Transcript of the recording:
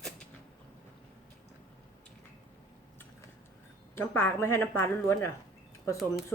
น้ำปลาก็ไม่ให้น้ำปลาล้วนๆอ่ะ ผสม